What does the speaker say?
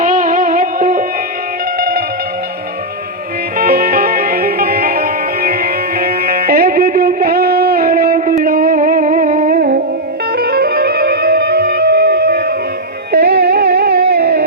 એ જ દુકાનો. એ.